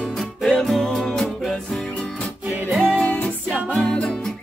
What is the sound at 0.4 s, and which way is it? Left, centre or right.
Music, centre.